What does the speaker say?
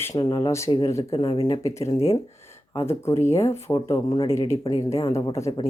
நலாசி விருதுக்கு நான் விண்ணப்பித்திருந்தேன். அதுக்குரிய ஃபோட்டோ முன்னாடி ரெடி பண்ணியிருந்தேன். அந்த ஃபோட்டோத்தை இப்போ.